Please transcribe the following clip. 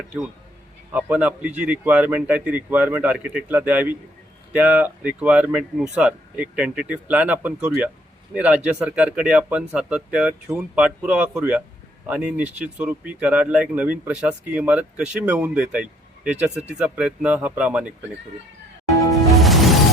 ठेवून आपण आपली जी रिक्वायरमेंट आहे ती रिक्वायरमेंट आर्किटेक्टला द्यावी. त्या रिक्वायरमेंटनुसार एक टेंटेटिव्ह प्लॅन आपण करूया आणि राज्य सरकारकडे आपण सातत्य ठेवून पाठपुरावा करूया आणि निश्चित स्वरूपी कराडला एक नवीन प्रशासकीय इमारत कशी मिळवून देता येईल याच्यासाठीचा प्रयत्न हा प्रामाणिकपणे करूया.